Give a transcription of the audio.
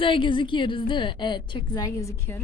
Güzel gözüküyoruz, değil mi? Evet, çok güzel gözüküyoruz.